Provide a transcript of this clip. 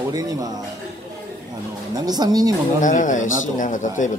俺には慰めにもならないし、なんか例えば。